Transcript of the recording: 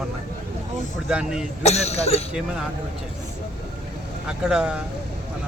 ఇప్పుడు దాన్ని junior college చేయమని ఆర్డర్ వచ్చేసింది. అక్కడ మన.